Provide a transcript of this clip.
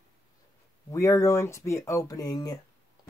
We are going to be opening.